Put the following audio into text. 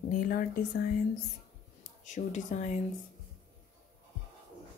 Nail art designs, shoe designs.